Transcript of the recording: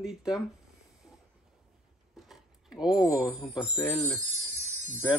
Oh, es un pastel verde.